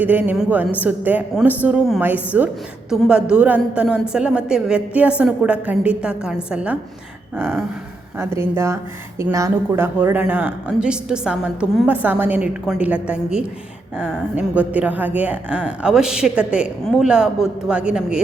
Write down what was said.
ಇದ್ರೆ ನಿಮಗೂ ಅನಿಸುತ್ತೆ, ಹುಣಸೂರು ಮೈಸೂರು ತುಂಬ ದೂರ ಅಂತಲೂ ಅನಿಸಲ್ಲ, ಮತ್ತು ವ್ಯತ್ಯಾಸನೂ ಕೂಡ ಖಂಡಿತ ಕಾಣಿಸಲ್ಲ. ಆದ್ದರಿಂದ ಈಗ ನಾನು ಕೂಡ ಹೊರಡೋಣ. ಒಂದಿಷ್ಟು ಸಾಮಾನು, ತುಂಬ ಸಾಮಾನೇನು ಇಟ್ಕೊಂಡಿಲ್ಲ ತಂಗಿ. ನಿಮ್ಗೆ ಗೊತ್ತಿರೋ ಹಾಗೆ ಅವಶ್ಯಕತೆ ಮೂಲಭೂತವಾಗಿ ನಮಗೆ.